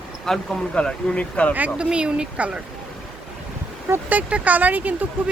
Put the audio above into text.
Uncommon colour, unique colour. একদমই unique colour. প্রত্যেকটা কালারই কিন্তু খুবই।